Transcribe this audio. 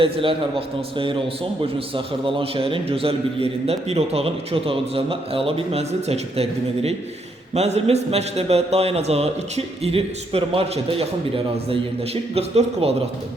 İzləyicilər, hər vaxtınız xeyir olsun. Bu gün sizə Xırdalan şəhərin gözəl bir yerində bir otağın iki otağı düzəlmə əla bir mənzil çəkib təqdim edirik. Mənzilimiz məktəbə, dayanacağa, iki iri supermarketə yaxın bir ərazidə yerləşir. 44 kvadratdır.